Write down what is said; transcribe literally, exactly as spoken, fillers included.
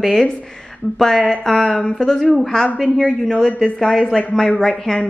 Babes. But um, for those of you who have been here, you know that this guy is like my right hand.